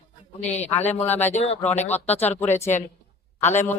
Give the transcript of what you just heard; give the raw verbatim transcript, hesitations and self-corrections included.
উনি আলেম ওলামাদের উপর অনেক অত্যাচার করেছেন। আলেম।